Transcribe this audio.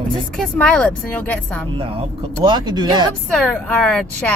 Just kiss my lips and you'll get some. No, well, I can do that. Your lips are chapped.